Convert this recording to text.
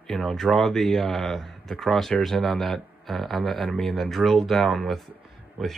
You know, draw the crosshairs in on that enemy, and then drill down with